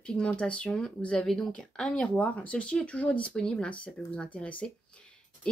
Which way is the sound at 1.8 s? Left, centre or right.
Centre.